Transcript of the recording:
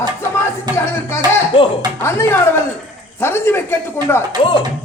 அஷ்டமாசித்தி அடைவதற்காக அன்னையானவள் சரஞ்சிவை கேட்டுக்கொண்டார். ஓ.